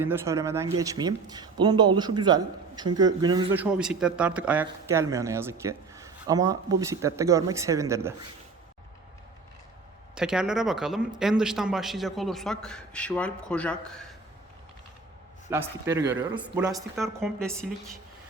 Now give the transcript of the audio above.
De söylemeden geçmeyeyim. Bunun da oluşu güzel. Çünkü günümüzde çoğu bisiklette artık ayak gelmiyor ne yazık ki. Ama bu bisiklette görmek sevindirdi. Tekerlere bakalım. En dıştan başlayacak olursak Schwalbe Kojak lastikleri görüyoruz. Bu lastikler komple silik.